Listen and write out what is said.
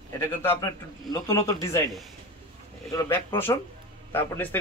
এটা কিন্তু আপনার একটু নতুন নতুন ডিজাইনে। এটা হলো ব্যাক পোর্শন, তারপর নিচ থেকে।